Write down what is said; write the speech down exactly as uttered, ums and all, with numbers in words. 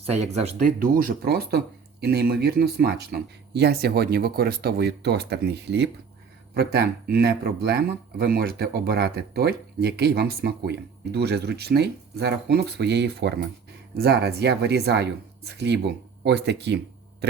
Все, як завжди, дуже просто і неймовірно смачно. Я сьогодні використовую тостерний хліб, проте не проблема, ви можете обирати той, який вам смакує. Дуже зручний за рахунок своєї форми. Зараз я вирізаю з хлібу ось такі.